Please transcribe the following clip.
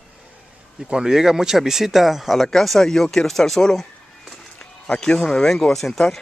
Y cuando llega mucha visita a la casa y yo quiero estar solo, aquí es donde me vengo a sentar.